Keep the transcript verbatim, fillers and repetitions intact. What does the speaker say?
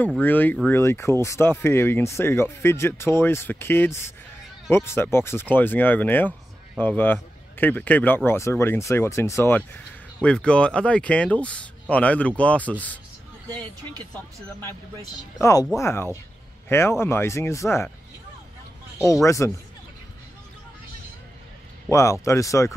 Really, really cool stuff here. You can see we've got fidget toys for kids. Whoops, that box is closing over now. I've uh, keep it keep it upright so everybody can see what's inside. We've got, are they candles? Oh no, little glasses. They're trinket boxes are made with resin. Oh wow, how amazing is that? All resin. Wow, that is so cool.